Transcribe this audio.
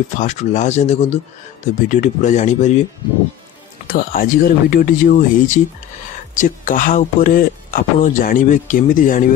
ଫାଷ୍ଟରୁ last ଯାଏଁ ଦେଖନ୍ତୁ, ତ ଭିଡ଼ିଓଟି ପୁରା ଜାଣିପାରିବେ। ତ ଆଜିକାର ଭିଡ଼ିଓଟି ଯେଉଁ ହେଇଛି ଯେ କାହା ଉପରେ ଆପଣ ଜାଣିବେ, କେମିତି ଜାଣିବେ।